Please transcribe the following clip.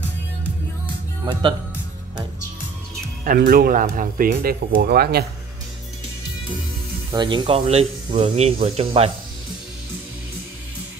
Mới tinh. Đấy. Em luôn làm hàng tuyển để phục vụ các bác nha. Là những con ly vừa nghiêng vừa trưng bày.